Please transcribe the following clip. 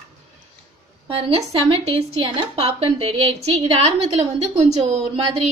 பாருங்க, செம டேஸ்டியான பாப்கார்ன் ரெடி ஆயிடுச்சு. இது ஆரம்பத்தில் வந்து கொஞ்சம் ஒரு மாதிரி